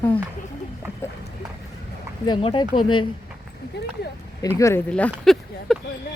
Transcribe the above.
ഇതെങ്ങോട്ടായി പോകുന്നത്? എനിക്കും അറിയത്തില്ല.